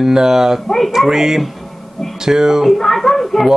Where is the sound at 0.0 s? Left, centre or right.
Centre.